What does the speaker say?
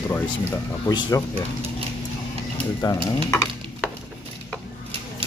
들어와 있습니다. 아, 보이시죠? 예. 일단은.